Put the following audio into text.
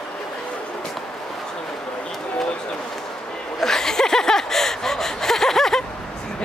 いいとこ。